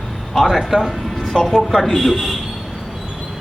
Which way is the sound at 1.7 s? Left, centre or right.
Centre.